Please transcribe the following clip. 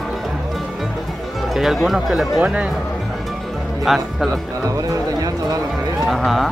Porque hay algunos que le ponen hasta los que A la hora de ordeñar no da lo que es. Ajá.